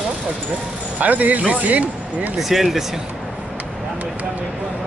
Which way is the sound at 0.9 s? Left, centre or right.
Right.